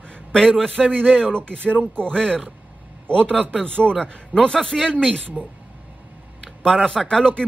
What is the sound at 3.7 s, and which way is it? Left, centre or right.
Speech, left.